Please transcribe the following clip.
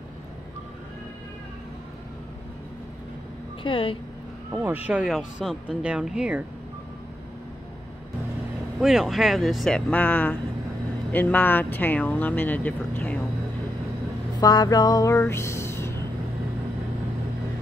Okay, I want to show y'all something down here. We don't have this in my town. I'm in a different town. $5.